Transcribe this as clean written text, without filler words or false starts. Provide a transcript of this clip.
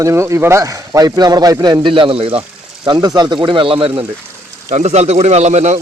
ഇവിടെ പൈപ്പിന്, നമ്മുടെ പൈപ്പിന് എൻഡില്ല എന്നുള്ളത്. ഇതാ രണ്ട് സ്ഥലത്ത് കൂടി വെള്ളം വരുന്നുണ്ട്. രണ്ട് സ്ഥലത്ത് കൂടി വെള്ളം വരുന്ന.